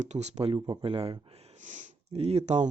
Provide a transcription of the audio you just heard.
Плиту спалю, попиляю. І там.